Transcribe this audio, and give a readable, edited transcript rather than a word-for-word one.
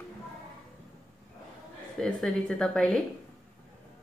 यसरी चाहिँ तपाईले।